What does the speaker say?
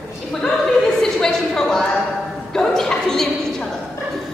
If we're going to be in this situation for a while, we're going to have to live with each other.